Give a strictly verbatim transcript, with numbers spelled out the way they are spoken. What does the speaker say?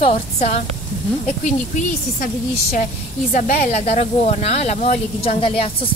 Sforza. Mm-hmm. E quindi qui si stabilisce Isabella d'Aragona, la moglie di Gian Galeazzo.